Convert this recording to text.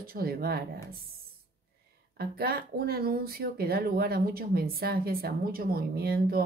8 de varas. Acá un anuncio que da lugar a muchos mensajes, a mucho movimiento, a